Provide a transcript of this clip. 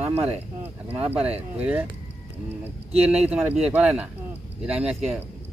আমারে আর তোমার আব্বারে কইরে কি নাকি তোমার বিয়ে করায় না, এটা আমি আজকে।